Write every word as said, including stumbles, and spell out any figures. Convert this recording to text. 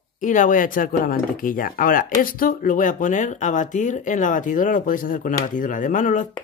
Y la voy a echar con la mantequilla. Ahora, esto lo voy a poner a batir en la batidora. Lo podéis hacer con una batidora de mano. Lo